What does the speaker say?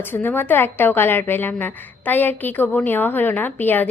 পছন্দ মতো একটাও কালার পেলাম না, তাই আর কী করবো, নেওয়া হলো না। পিয়া।